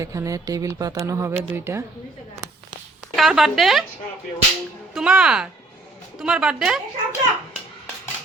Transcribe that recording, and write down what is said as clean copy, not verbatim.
এখানে টেবিল পাতানো হবে দুইটা। কার বার্থডে? তোমার বার্থডে?